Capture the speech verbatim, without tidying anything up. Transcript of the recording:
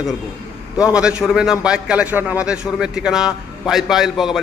করব। তো আমাদের শোরুমের নাম বাইক কালেকশন, আমাদের শোরুমের ঠিকানা বাইপাইল বগাবাড়ি।